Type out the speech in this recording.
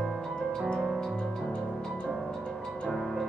(no speech)